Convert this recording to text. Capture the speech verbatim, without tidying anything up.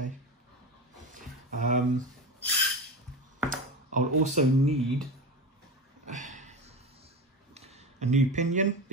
Um, I'll also need a new pinion.